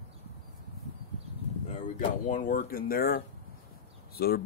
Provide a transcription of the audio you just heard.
There, we got one working there. So they're